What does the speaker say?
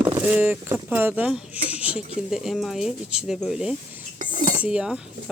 Kapağı da şu şekilde emaye, içi de böyle siyah.